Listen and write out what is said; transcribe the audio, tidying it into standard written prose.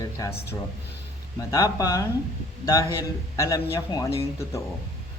Castro. Matapang dahil alam niya kung ano yung totoo.